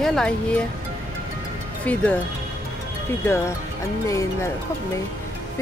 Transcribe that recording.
Helai hi fiddle an nei nalh khawp mai.